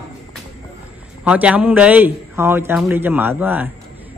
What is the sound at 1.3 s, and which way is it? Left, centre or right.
A man's voice, centre.